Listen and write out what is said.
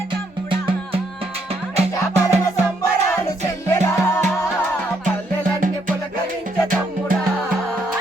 తమ్ముడా. ప్రజాపాలన సంబరాలు చెల్లెలా, పల్లెలన్నీ పులకరించ తమ్ముడా.